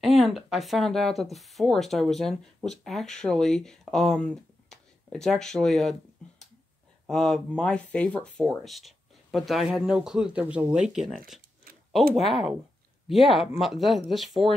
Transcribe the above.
And I found out that the forest I was in was actually, it's actually my favorite forest. But I had no clue that there was a lake in it. Oh, wow. Yeah, this forest.